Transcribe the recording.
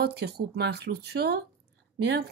که خوب مخلوط شد، می‌رم.